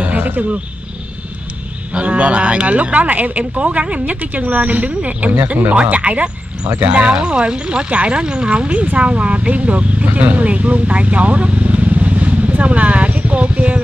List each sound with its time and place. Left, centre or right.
0.0 s a sound: right
2.0 s speech: right
4.0 s speech: right